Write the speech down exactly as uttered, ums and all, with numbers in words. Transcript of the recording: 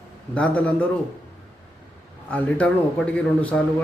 దాతలందరూ ఆ లెటర్ను ఒకటికి రెండు సార్లు.